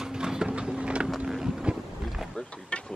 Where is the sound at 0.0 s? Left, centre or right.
Right.